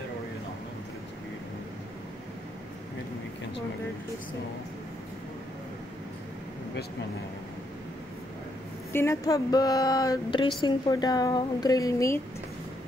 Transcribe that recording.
Där har du ju en annan tryckbil. Vet inte vilken som är Order god. Dressing. Ja. Bäst med den här. Do not have dressing for the grill meat.